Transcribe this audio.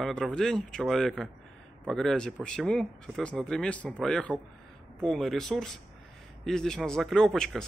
Километров в день человека по грязи, по всему. Соответственно, за 3 месяца он проехал полный ресурс. И здесь у нас заклепочка.